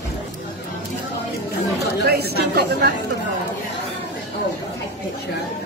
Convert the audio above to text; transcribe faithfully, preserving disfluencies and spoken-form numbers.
But it's still got the wrapper on. Oh, take a picture.